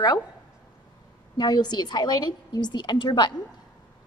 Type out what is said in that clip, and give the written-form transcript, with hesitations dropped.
Now you'll see it's highlighted. Use the enter button.